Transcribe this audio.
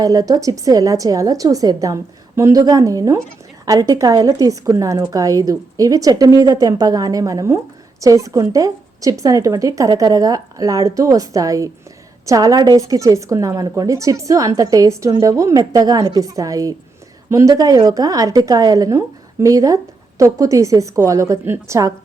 కాయలతో చిప్స్ ఎలా చేయాలో చూసేద్దాం. ముందుగా నేను అరటికాయలు తీసుకున్నాను ఒక 5. ఇవి చెట్టు మీద తెంపగానే మనము చేసుకుంటే చిప్స్ అనేటువంటివి కరకరగా లాడుతూ వస్తాయి. చాలా డేస్కి చేసుకున్నాం అనుకోండి, చిప్స్ అంత టేస్ట్ ఉండవు, మెత్తగా అనిపిస్తాయి. ముందుగా ఈ ఒక అరటికాయలను మీద తొక్కు తీసేసుకోవాలి ఒక చాక్.